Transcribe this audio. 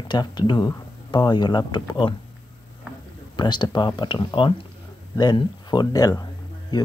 What you have to do, power your laptop on. Press the power button on. Then for Dell, you